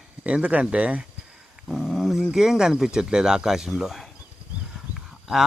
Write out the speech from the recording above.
ఎందుకంటే ఇంకేం కనిపించట్లేదు ఆకాశంలో.